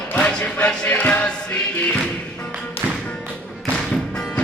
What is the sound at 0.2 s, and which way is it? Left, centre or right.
Music, centre.